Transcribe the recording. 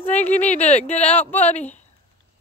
Think you need to get out, buddy?